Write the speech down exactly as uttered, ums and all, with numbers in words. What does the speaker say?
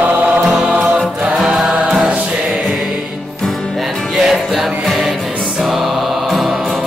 Of the shade and give them any song.